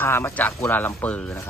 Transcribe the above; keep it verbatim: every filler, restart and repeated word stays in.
พามาจากกัวลาลัมเปอร์นะครับ